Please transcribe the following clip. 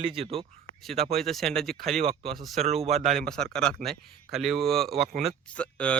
येतो. सीताफळीचा शेंडा जी खाली वाकतो, असं सरळ उभा डाळिंबासारखा राहत नाही, खाली वाकूनच.